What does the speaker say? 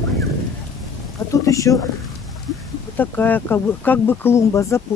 А тут еще вот такая как бы клумба.